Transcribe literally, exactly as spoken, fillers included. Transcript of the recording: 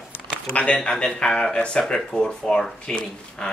And then and then have a separate code for cleaning. Uh,